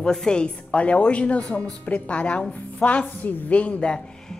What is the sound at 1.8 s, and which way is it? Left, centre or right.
Speech, left.